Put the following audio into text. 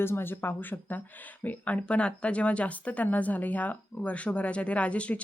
माझे पाहू शकता मी. आणि पण आत्ता जेव्हा जास्त त्यांना झालं ह्या वर्षभराच्या, ते राजश्रीच्या.